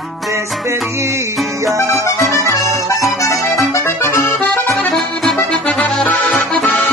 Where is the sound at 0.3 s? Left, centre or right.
Right.